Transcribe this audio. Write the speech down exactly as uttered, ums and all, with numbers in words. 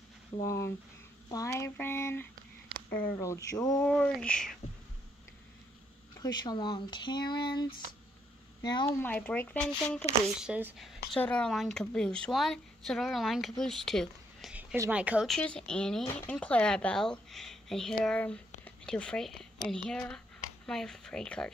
Long Byron, Earl George, push along Terrence. Now my brake vans and cabooses. Soda line caboose one, soda line caboose two. Here's my coaches, Annie and Clarabelle, and here are my two freight, and here are my freight cars.